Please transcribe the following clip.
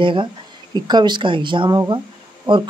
जाएगा कि कब इसका एग्ज़ाम होगा और।